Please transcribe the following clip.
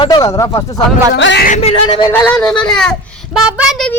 కదరా ఫస్ట్. బాబా ఎందుకు?